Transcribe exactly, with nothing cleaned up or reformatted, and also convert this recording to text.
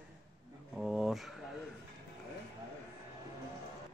और।